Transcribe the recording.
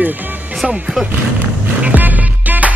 Some.